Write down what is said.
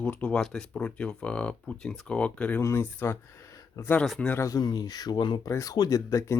Гуртуватись проти путінського керівництва. Зараз не розумію, що воно происходит до кінця.